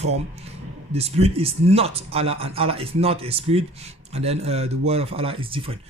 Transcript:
From the spirit is not Allah, and Allah is not a spirit, and then the word of Allah is different.